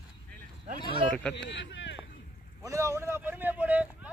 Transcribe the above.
ஒரு கட்.